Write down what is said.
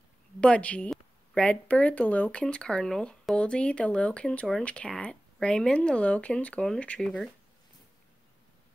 Budgie, Redbird the Lil'Kinz Cardinal, Goldie the Lil'Kinz Orange Cat, Raymond the Lil'Kinz Golden Retriever.